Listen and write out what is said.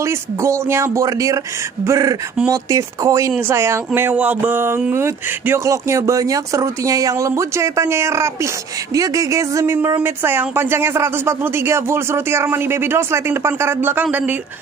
List goldnya bordir bermotif koin sayang, mewah banget. Dia clocknya banyak, serutinya yang lembut, jahitannya yang rapih. Dia GG semi mermaid sayang, panjangnya 143, full seruti Armani baby doll, sleting depan karet belakang dan di